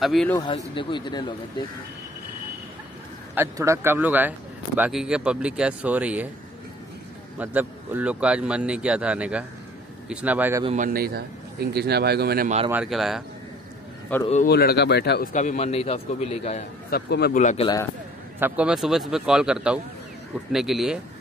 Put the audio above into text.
अभी ये लोग देखो इतने लोग हैं, देख आज थोड़ा कम लोग आए, बाकी के पब्लिक क्या सो रही है। मतलब उन लोग का आज मन नहीं किया था आने का। कृष्णा भाई का भी मन नहीं था, लेकिन कृष्णा भाई को मैंने मार मार के लाया। और वो लड़का बैठा, उसका भी मन नहीं था, उसको भी लेके आया। सबको मैं बुला के लाया। सबको मैं सुबह सुबह कॉल करता हूँ उठने के लिए।